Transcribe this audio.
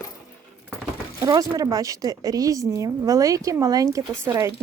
Розміри, бачите, різні: великі, маленькі та середні.